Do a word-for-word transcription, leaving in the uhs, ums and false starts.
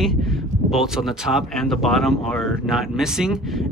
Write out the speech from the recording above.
Bolts on the top and the bottom are not missing.